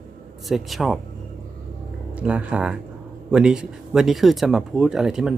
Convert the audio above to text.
Sex shop นะคะวันนี้คือจะมาพูดอะไรที่มัน